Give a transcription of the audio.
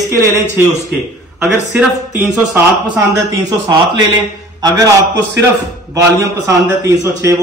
इसके ले लें, 6 उसके। अगर सिर्फ 307 पसंद है 307 ले लें, अगर आपको सिर्फ वॉल्यूम पसंद है 306।